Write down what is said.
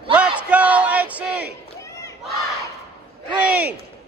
Let's go, NC! Green!